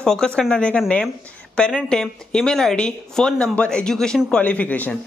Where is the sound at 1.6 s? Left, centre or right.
Left.